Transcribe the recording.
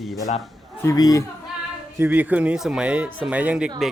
ไปรับ ทีวีเครื่องนี้สมัยยังเด็ก